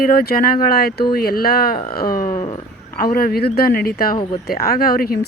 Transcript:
ಇರೋ ಜನಗಳಾಯಿತು ಎಲ್ಲ ಅವರ ವಿರುದ್ಧ ನಡೀತಾ ಹೋಗುತ್ತೆ. ಆಗ ಅವ್ರಿಗೆ ಹಿಂಸೆ.